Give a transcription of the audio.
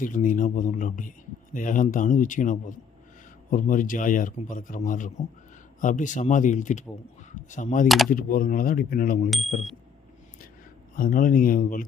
இருந்தீங்கன்னா போதும், உள்ள அப்படியே அந்த ஏகாந்தத்தை அனுபவிச்சிங்கன்னா போதும், ஒரு மாதிரி ஜாயாக இருக்கும், பறக்கிற மாதிரி இருக்கும். அப்படியே சமாதி இழுத்துட்டு போகும். சமாதி இழுத்துட்டு போகிறதுனால தான் அப்படி பின்னால் உங்களுக்கு இருக்கிறது. அதனால் நீங்கள்.